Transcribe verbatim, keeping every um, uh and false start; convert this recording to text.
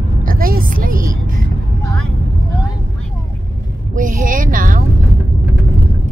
Are they asleep? We're here now.